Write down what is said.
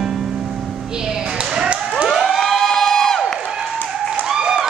Yeah.